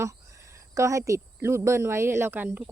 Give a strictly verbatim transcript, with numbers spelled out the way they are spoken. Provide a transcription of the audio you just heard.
ก็ให้ติดรูดเบิ้ลไว้แล้วกันทุก